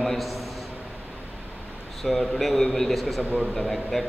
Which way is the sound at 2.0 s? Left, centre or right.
Centre.